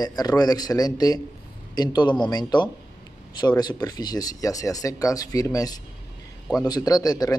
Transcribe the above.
Rueda excelente en todo momento sobre superficies ya sea secas, firmes. Cuando se trata de terreno.